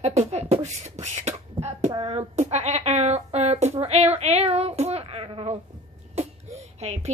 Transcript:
Hey.